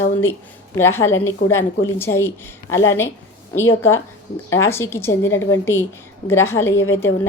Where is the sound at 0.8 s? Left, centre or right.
Centre.